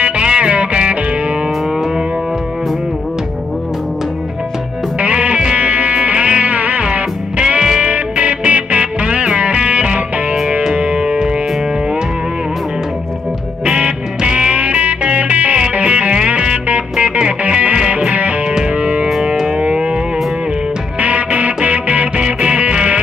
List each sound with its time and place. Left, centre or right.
0.0 s music: right
5.0 s music: right
7.8 s music: right
10.8 s music: right
13.7 s music: right
14.6 s music: right
17.5 s music: right
18.8 s music: right
21.0 s music: right
22.1 s music: right